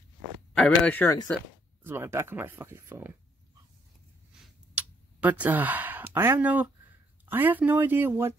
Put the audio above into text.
I really sure I can set this is my back on my fucking phone. But I have no idea what.